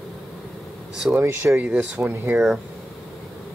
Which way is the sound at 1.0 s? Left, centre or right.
Right.